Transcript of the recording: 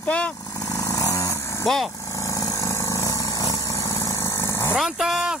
Po'? Boh. Pronto?